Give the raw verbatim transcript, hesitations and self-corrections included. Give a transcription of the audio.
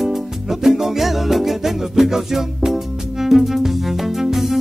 No tengo miedo, lo que tengo es precaución.